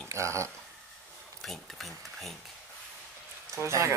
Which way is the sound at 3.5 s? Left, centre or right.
Right.